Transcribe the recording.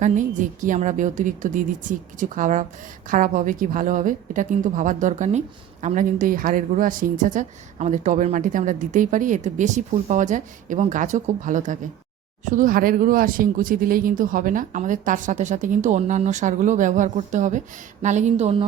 নেই যে কি আমরা অতিরিক্ত দিয়ে দিচ্ছি, কিছু খারাপ খারাপ হবে কি ভালো হবে, এটা কিন্তু ভাবার দরকার নেই। আমরা কিন্তু এই হাড়ের গুঁড়ো আর শিং ছাঁচা আমাদের টবের মাটিতে আমরা দিতেই পারি, এতে বেশি ফুল পাওয়া যায় এবং গাছও খুব ভালো থাকে। শুধু হাড়ের গুঁড়ো আর শিংকুচি দিলেই কিন্তু হবে না, আমাদের তার সাথে সাথে কিন্তু অন্যান্য সারগুলোও ব্যবহার করতে হবে, নালে কিন্তু অন্য।